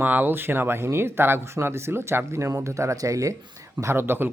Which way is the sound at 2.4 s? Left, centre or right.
Right.